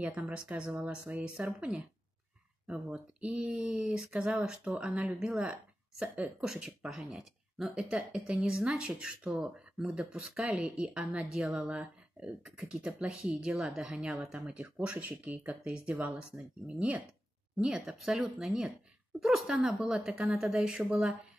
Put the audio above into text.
Я там рассказывала о своей Сарбоне, вот, и сказала, что она любила кошечек погонять. Но это не значит, что мы допускали, и она делала какие-то плохие дела, догоняла там этих кошечек и как-то издевалась над ними. Нет, нет, абсолютно нет. Просто она была так, она тогда еще была.